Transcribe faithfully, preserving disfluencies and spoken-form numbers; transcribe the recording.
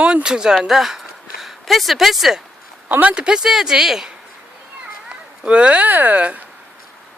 엄청 잘한다. 패스, 패스. 엄마한테 패스해야지. 왜?